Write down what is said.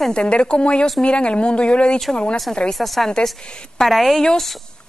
Entender cómo ellos miran el mundo. Yo lo he dicho en algunas entrevistas antes, para ellos